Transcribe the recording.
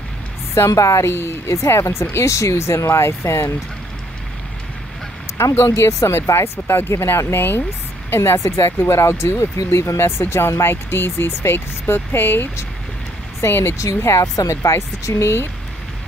Somebody is having some issues in life, and I'm going to give some advice without giving out names. And that's exactly what I'll do if you leave a message on Mike Deasy's Facebook page saying that you have some advice that you need.